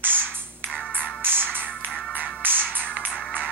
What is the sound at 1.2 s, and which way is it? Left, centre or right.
Music, right.